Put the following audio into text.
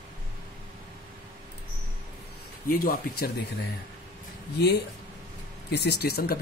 ये जो आप पिक्चर देख रहे हैं ये किसी स्टेशन का।